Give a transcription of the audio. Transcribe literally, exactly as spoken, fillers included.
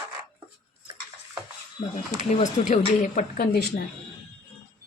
बघा, कुठली वस्तू ठेवली हे पटकन दिसणार.